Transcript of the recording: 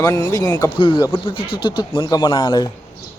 มันวิ่งมันกระพืออะพุดพุดพุดพุดพุดเหมือนกำมนาเลย